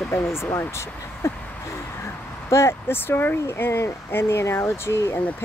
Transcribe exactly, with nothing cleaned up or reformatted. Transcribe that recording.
Have been his lunch. But the story and, and the analogy and the